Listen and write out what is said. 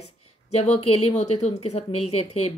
जब वो अकेले में होते थे उनके साथ मिलते थे।